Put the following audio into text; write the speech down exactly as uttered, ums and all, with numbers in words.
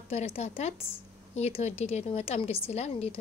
ማበረታታት እየተወደደ ነው። በጣም ደስ ይላል። እንዴት?